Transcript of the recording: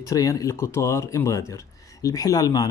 Train القطار مغادر. اللي بحل على المعنى.